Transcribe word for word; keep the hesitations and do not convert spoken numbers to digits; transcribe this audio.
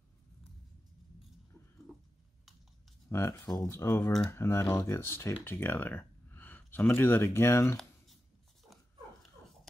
That folds over, and that all gets taped together. So I'm gonna do that again.